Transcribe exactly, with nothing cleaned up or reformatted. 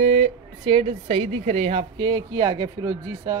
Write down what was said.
Shade सही दिख रहे हैं आपके। एक ही आ गया फिरोजी सा।